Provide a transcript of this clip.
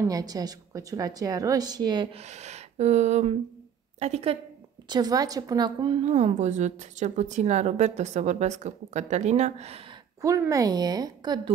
Aceea și cu căciula aceea roșie, adică ceva ce până acum nu am văzut, cel puțin la Roberto să vorbească cu Cătălina. Culmea e că